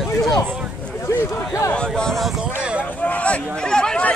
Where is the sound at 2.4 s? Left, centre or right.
Centre.